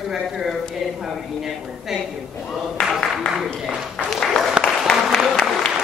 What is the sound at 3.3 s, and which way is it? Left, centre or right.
Speech, centre.